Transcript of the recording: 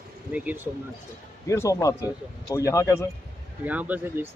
मैं गिर सोमनाथ से। गिर सोमनाथ से। तो यहाँ कैसे? यहाँ बस एक।